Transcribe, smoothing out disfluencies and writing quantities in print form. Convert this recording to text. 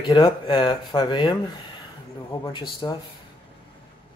Get up at 5 a.m. and do a whole bunch of stuff.